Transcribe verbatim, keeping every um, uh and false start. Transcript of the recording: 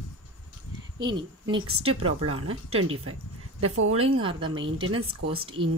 ഇനി next problem ആണ് twenty five. The following are the maintenance cost in.